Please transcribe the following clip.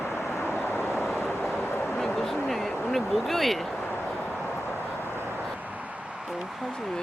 오늘 무슨 요일? 오늘 목요일. 사실 왜